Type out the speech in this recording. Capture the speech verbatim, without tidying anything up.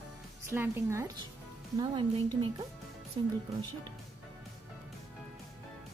slanting arch. Now I am going to make a single crochet.